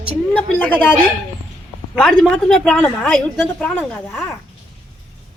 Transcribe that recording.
చిన్న పిల్ల కదా అది, వాడిది మాత్రమే ప్రాణమా? ఇవిడిదంతా ప్రాణం కాదా?